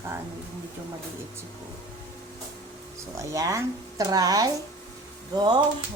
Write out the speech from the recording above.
Ano, yung medyo maliit siguro. So, ayan. Try. Go.